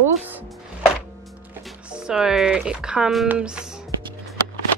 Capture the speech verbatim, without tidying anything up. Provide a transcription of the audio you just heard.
So it comes